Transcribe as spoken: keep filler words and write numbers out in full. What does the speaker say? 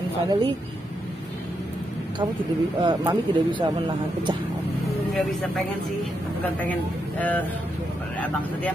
Finally, kamu tidak, uh, Mami tidak bisa menahan pecah. Nggak bisa, pengen sih, bukan pengen, uh, maksudnya.